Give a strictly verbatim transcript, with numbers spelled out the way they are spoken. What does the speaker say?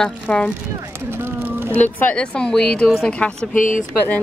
From. It looks like there's some Weedles and Caterpies, but then